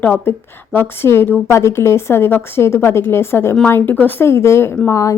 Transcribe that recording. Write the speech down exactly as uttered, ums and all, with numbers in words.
Topic. Works చేయదు, పదికి లేస్తుంది, వర్క్స్ చేయదు, పదికి లేస్తుంది. మా ఇంటికి వస్తే ఇదే మా.